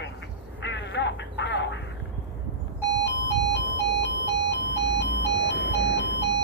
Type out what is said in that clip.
Do not cross.